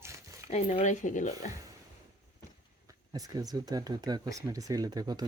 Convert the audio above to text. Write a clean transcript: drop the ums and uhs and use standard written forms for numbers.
এই না রেখে গেল। আজকে জুতা টুতা কসমেটিক্স এগুলোতে কত।